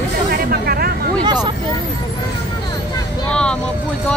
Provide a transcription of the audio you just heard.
Buldo. Mamă, Buldo.